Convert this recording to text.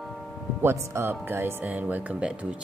What's up guys, and welcome back to